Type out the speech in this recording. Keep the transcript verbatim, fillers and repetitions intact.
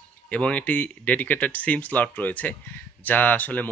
এবং একটি ডেডিকেটেড সিম স্লট রয়েছে, যা আসলে।